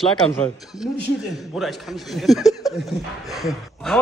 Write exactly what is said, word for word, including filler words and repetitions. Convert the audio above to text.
Schlaganfall. Nur die Schulter. Bruder, ich kann nicht mehr.